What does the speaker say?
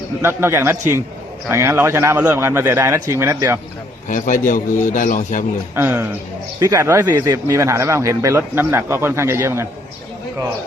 นอกจากนัดชิงอย่างนั้นเราก็ชนะมาเรื่อยเหมือนกันมาเสียดายนัดชิงไปนัดเดียว แพ้ไฟต์เดียวคือได้รองแชมป์เลย เออพิกัด140มีปัญหาอะไรบ้างเห็นไปลดน้ำหนักก็ค่อนข้างจะเยอะเหมือนกัน ก็